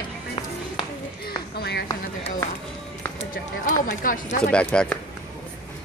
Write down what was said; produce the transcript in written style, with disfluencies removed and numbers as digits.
Oh my gosh, another Olaf. Oh my gosh, is that It's a backpack.